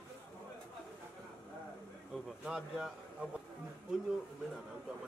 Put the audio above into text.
Na-abịa agwa onye omenala ndị ọma.